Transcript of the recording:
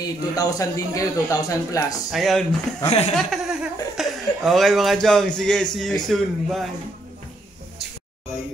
2,000 din kayo, 2,000 plus. Ayun. Okay mga chong, sige, see you soon. Bye.